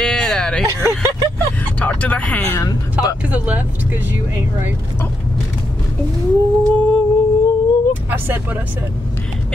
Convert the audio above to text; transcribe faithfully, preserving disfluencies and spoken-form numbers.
Get out of here. Talk to the hand. Talk to the left, because you ain't right. Oh. Ooh. I said what I said.